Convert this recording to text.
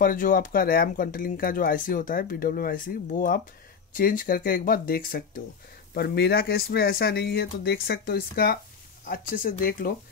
पर जो आपका रैम कंट्रोलिंग का जो आईसी होता है PWM IC, वो आप चेंज करके एक बार देख सकते हो। पर मेरा केस में ऐसा नहीं है, तो देख सकते हो, इसका अच्छे से देख लो।